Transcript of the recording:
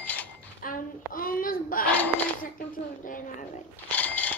I'm almost buying my second floor then already.